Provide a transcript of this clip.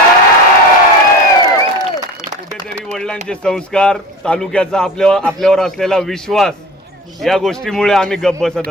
कुठेतरी वडिलांचे संस्कार, तालुक्याचा आपल्यावर असलेला विश्वास, या गोष्टीमुळे आम्ही गप्प बसत.